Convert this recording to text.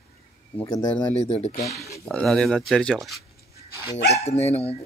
നമുക്ക് എന്തായിരുന്നാലും ഇത് എടുക്കാം. അത് ചരിച്ചോളാം. ഇത് എടുക്കുന്നതിന് മുമ്പ്.